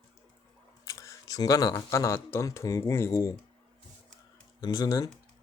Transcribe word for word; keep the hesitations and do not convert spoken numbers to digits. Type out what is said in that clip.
중간은 아까 나왔던 동궁이고 연수는.